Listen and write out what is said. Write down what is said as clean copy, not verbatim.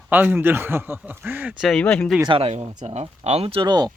아, 힘들어. 제가 이만 힘들게 살아요. 자, 아무쪼록.